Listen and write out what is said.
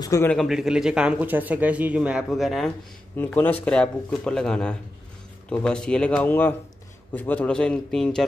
उसको भी मैंने कंप्लीट कर लीजिए। काम कुछ ऐसा गाइस, ये जो मैप वगैरह हैं इनको ना स्क्रैप बुक के ऊपर लगाना है, तो बस ये लगाऊंगा। उसके बाद थोड़ा सा इन 3-4।